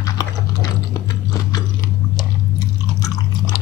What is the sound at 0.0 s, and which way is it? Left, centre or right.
Chewing, centre.